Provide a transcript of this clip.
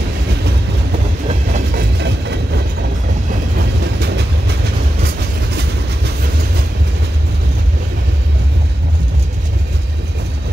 (no speech)